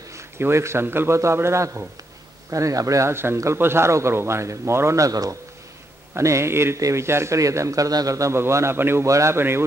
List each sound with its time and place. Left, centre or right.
0.4 s speech: right
3.5 s speech: right
6.1 s speech: right
9.0 s speech: right